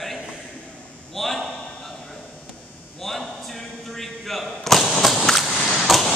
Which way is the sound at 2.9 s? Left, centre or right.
Centre.